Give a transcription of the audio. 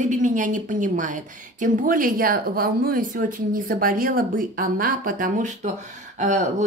Меня не понимает. Тем более я волнуюсь очень, не заболела бы она, потому что вот.